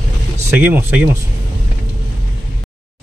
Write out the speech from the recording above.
Seguimos, seguimos.